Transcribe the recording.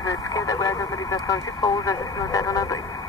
Esquerda, aguarde autorização de pouso, ajuste no 0 na 2.